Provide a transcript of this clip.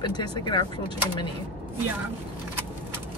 It tastes like an actual chicken mini. Yeah.